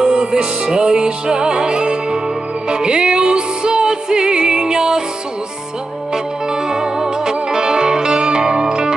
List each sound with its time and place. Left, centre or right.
0.0 s music: centre
6.1 s music: centre